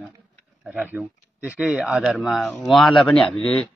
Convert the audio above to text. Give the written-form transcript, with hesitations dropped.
राख्यौँ। त्यसकै आधारमा उहाँलाई पनि हामीले।